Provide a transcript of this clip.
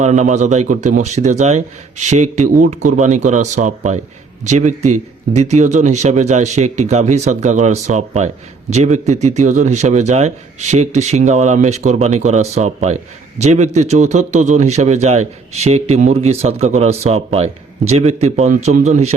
নামাজ আদায় করতে মসজিদে যায়, সে একটি উট কোরবানি করার সওয়াব পায়। যে ব্যক্তি দ্বিতীয় জন হিসাবে যায়, সে একটি গাভী সদকা করার সওয়াব পায়। যে ব্যক্তি তৃতীয় জন হিসাবে যায়, সে একটি সিঙ্গাওয়ালা মেষ কোরবানি করার সওয়াব পায়। যে ব্যক্তি চতুর্থ জন হিসাবে যায়, সে একটি মুরগি সদকা করার সওয়াব পায়। যে ব্যক্তি পঞ্চম জন হিসাবে